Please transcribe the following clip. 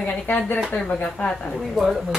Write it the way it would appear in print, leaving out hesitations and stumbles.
Ika, director baga ka. Uy, bahala man.